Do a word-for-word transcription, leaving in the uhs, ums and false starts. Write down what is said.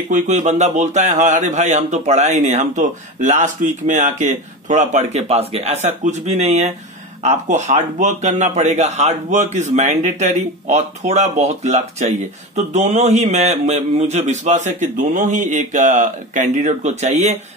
कोई कोई बंदा बोलता है हाँ अरे भाई हम तो पढ़ा ही नहीं, हम तो लास्ट वीक में आके थोड़ा पढ़ के पास गए। ऐसा कुछ भी नहीं है, आपको हार्ड वर्क करना पड़ेगा, hard work is mandatory और थोड़ा बहुत लक चाहिए। तो दोनों ही मैं, मैं मुझे विश्वास है कि दोनों ही एक कैंडिडेट को चाहिए।